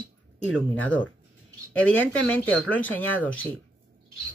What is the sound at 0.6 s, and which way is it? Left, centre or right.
Speech, centre.